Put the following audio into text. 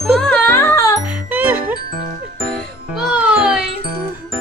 Ah! Boy!